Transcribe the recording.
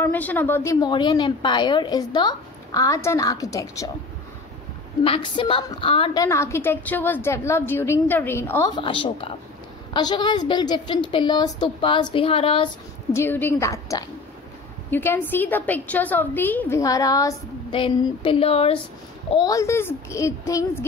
Information about the Mauryan Empire is the art and architecture. Maximum art and architecture was developed during the reign of Ashoka. Ashoka has built different pillars, stupas, viharas during that time. You can see the pictures of the viharas, then pillars, all these things.